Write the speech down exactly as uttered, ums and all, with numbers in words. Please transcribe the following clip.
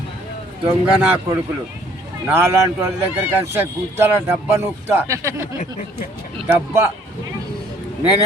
దొంగ నా కొడుకులు. నాలాంటి వాళ్ళ దగ్గరికి వస్తే గుత్తల డబ్బా నొక్కుతా డబ్బా. నేను.